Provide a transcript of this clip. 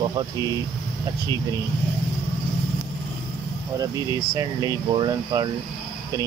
बहुत ही अच्छी क्रीम है। और अभी recently golden Perl cream.